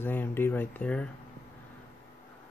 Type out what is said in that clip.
AMD right there.